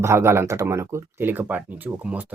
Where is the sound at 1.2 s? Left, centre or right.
Right.